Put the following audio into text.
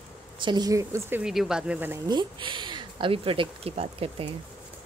चलिए उस पर वीडियो बाद में बनाएंगे, अभी प्रोडक्ट की बात करते हैं।